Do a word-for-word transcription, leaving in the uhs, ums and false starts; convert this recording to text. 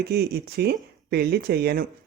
ఇచ్చి పెళ్లి చెయ్యను.